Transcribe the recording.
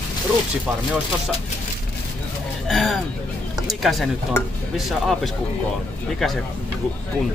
Rutsifarmi olisi tossa. Mikä se nyt on? Missä Aapiskukko on? Mikä se kunta?